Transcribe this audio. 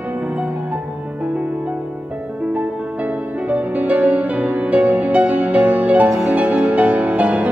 (no speech)